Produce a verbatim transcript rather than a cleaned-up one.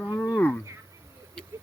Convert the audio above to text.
ม